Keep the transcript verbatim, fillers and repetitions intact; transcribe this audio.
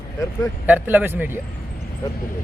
Earth Lovers Media.